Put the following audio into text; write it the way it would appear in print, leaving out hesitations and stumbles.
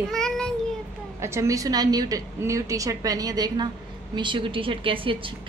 अच्छा मीशू ने new T shirt पहनी है, देखना मीशू की टी शर्ट कैसी अच्छी।